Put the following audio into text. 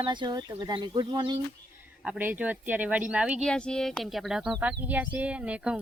છો તો બધાને ગુડ મોર્નિંગ. આપણે જો અત્યારે વાડીમાં આવી ગયા છીએ, કેમ કે આપણા ઘઉં પાકી ગયા છે અને ઘઉં.